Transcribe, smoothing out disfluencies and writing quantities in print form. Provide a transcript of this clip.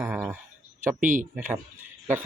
Shopee นะครับราคา